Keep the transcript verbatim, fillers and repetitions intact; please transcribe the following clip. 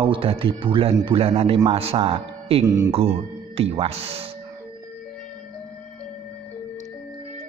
Dadi bulan-bulanane masa inggo tiwas.